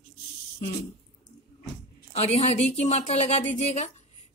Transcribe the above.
और यहाँ री की मात्रा लगा दीजिएगा।